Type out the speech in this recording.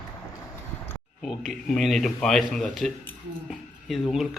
Okay, main item பாயசம் வந்தாச்சு. இது உங்களுக்கு.